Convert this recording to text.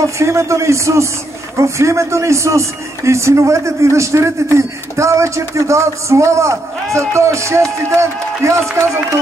В името на Исус, в името на Исус и синовете ти и дъщерите ти, тази вечер ти отдават слава за този шести ден. И аз казвам.